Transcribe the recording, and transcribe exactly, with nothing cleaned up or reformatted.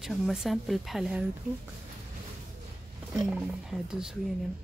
هما simples بحال هادوك. هادو زوينين.